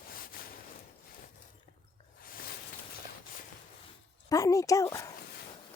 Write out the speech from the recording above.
ปะนี่เจ้า